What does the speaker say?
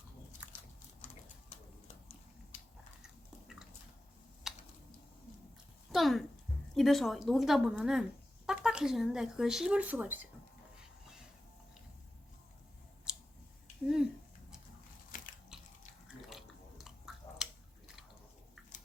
좀 입에서 녹이다 보면은 딱딱해지는데 그걸 씹을 수가 있어요.